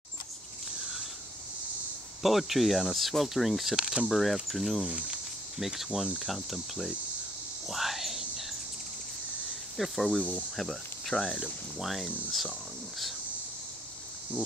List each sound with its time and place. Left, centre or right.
2.2 s speech: centre
3.7 s speech: centre
4.1 s speech: centre
4.8 s speech: right
5.6 s speech: centre
7.6 s whispering: centre
9.8 s speech: centre
11.3 s speech: centre